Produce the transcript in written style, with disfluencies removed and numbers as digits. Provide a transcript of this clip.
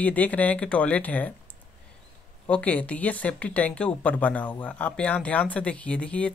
ये देख रहे हैं कि टॉयलेट है, ओके, तो ये सेफ्टी टैंक के ऊपर बना हुआ है। आप यहाँ ध्यान से देखिए, देखिए।